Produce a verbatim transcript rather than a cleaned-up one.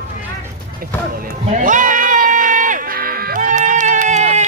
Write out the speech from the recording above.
Eh, boleh.